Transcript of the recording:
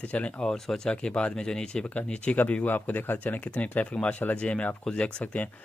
चलें और सोचा कि बाद में जो नीचे का भी व्यू आपको देखा चलें, कितनी ट्रैफिक माशाल्लाह जे में आप खुद देख सकते हैं।